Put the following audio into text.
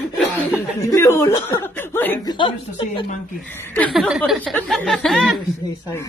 Beulah. My God. Used to seeing monkey. Use a side.